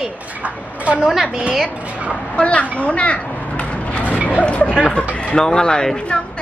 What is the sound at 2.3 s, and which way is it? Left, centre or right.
Speech, left.